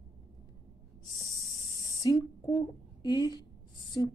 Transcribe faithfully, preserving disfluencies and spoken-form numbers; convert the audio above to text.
Cinco e cinquenta.